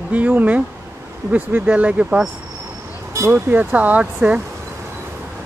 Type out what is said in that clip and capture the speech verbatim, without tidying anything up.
D you में विश्वविद्यालय के पास बहुत ही अच्छा आर्ट्स है।